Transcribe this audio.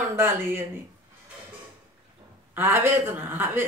ఉండాలి అని ఆవేదన.